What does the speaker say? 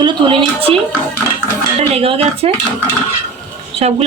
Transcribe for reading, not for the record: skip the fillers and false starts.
তুলে নিচ্ছি, এটা লেগেও গেছে সবগুলো।